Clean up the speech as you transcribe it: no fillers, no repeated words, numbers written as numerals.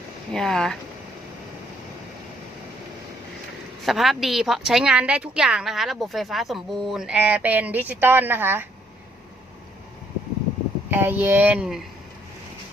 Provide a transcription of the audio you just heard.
เนี่ยค่ะ สภาพดีเพราะใช้งานได้ทุกอย่างนะคะ ระบบไฟฟ้าสมบูรณ์ แอร์เป็นดิจิตอลนะคะ แอร์เย็น